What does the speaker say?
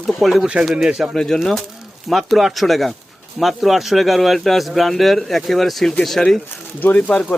তো কোয়ালিটিফুল শাড়িগুলো নিয়ে এসেছি আপনার জন্য মাত্র 800 টাকা, মাত্র 800 টাকা। রয়্যাল টাচ ব্র্যান্ডের একেবারে সিল্কের শাড়ি, জরি পার করা।